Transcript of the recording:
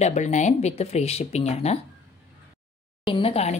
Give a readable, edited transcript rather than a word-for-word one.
99 with free shipping ആണ്. ഇന്ന്.